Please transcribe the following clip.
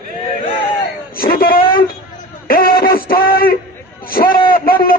সুতরাং এই অবস্থায় সারা বাংলাদেশ।